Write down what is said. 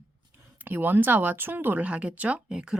이 원자와 충돌을 하겠죠. 예,